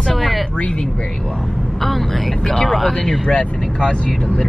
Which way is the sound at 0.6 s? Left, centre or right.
Left.